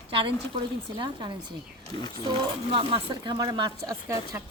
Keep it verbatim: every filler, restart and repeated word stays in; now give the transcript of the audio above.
চার ইঞ্চি করে কিনছি না, চার ইঞ্চি। তো মাছের খামারে মাছ আজকে ছাড়তে।